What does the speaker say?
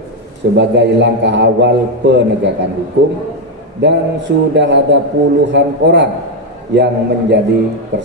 Sebagai langkah awal penegakan hukum, dan sudah ada puluhan orang yang menjadi tersangka.